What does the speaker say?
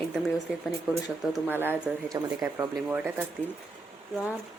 एकदम व्यवस्थितपणे करू शकतो. तुम्हाला जर ह्याच्यामध्ये काय प्रॉब्लेम वाटत असतील किंवा.